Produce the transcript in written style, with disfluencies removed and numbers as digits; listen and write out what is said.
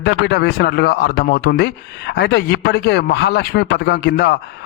పెద్దపీట వేసినట్లుగా అర్థమవుతుంది. అయితే ఇప్పటికే మహాలక్ష్మి పథకం కింద